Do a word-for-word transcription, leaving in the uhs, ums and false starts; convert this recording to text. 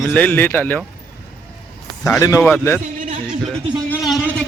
मी लई लेट आले हो, साडे नऊ वाजल्यात इकडे.